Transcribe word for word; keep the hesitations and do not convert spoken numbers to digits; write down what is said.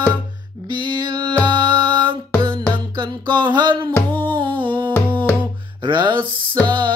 Bila kenangkan koharmu, rasa.